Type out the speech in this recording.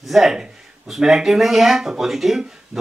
Z, उसमें negative नहीं है तो पॉजिटिव।